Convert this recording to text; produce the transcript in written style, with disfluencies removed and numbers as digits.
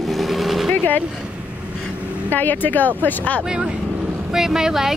You're good. Now you have to go push up. Wait, wait, wait, my leg.